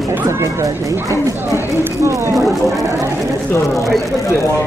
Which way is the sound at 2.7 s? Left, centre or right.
Right.